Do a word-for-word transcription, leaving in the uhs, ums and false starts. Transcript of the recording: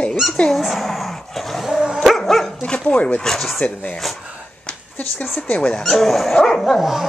Hey, with your tails. They get bored with it just sitting there. They're just gonna sit there without.